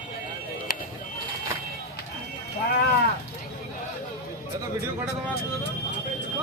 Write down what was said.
Video কটা তোমার?